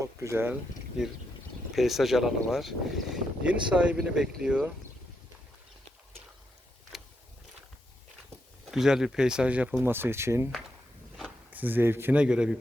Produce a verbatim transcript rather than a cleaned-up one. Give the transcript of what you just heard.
Çok güzel bir peyzaj alanı var. Yeni sahibini bekliyor. Güzel bir peyzaj yapılması için zevkine göre bir